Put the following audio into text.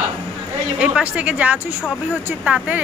এই পাশ থেকে যা আছে সবই হচ্ছে তাঁতের।